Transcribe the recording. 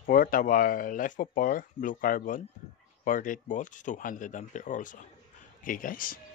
Fourth, our LiFePO4 blue carbon 48 volts, 200 ampere also. Okay guys.